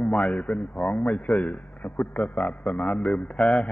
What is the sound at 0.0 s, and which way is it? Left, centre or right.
Speech, centre.